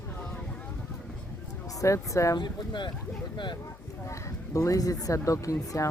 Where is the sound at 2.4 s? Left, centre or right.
Left.